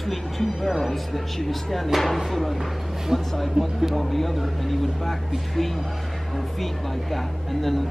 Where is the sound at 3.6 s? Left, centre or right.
Right.